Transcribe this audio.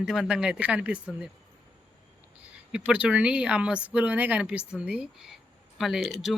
కాంతివంతంగా అయితే కనిపిస్తుంది. ఇప్పుడు చూడండి, ఆ ముసుగులోనే కనిపిస్తుంది. మళ్ళీ జూమ్.